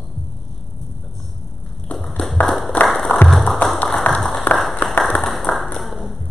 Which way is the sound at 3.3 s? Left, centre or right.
Centre.